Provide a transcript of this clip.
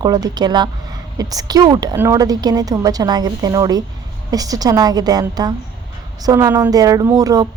ಇಟ್ಕೊಳ್ಳೋದಕ್ಕೆಲ್ಲ. It's cute, ನೋಡೋದಕ್ಕೇ ತುಂಬ ಚೆನ್ನಾಗಿರುತ್ತೆ. ನೋಡಿ ಎಷ್ಟು ಚೆನ್ನಾಗಿದೆ ಅಂತ. ಸೊ ನಾನೊಂದು ಎರಡು ಮೂರು.